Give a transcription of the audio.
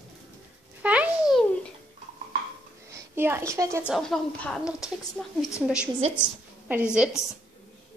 Fein. Ja, ich werde jetzt auch noch ein paar andere Tricks machen, wie zum Beispiel Sitz. Weil die Sitz.